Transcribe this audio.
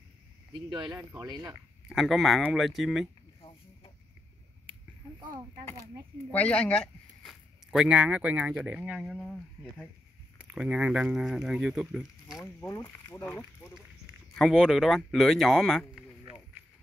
Dính đời là anh có lên là. Anh có mạng không livestream ấy? Không có, ta gọi Messenger. Quay cho anh cái. Quay ngang á, quay ngang cho đẹp. Quay ngang cho nó dễ thấy. Quay ngang đang YouTube được. Vô luôn, vô đâu luôn. Không vô được đâu anh, lưỡi nhỏ mà.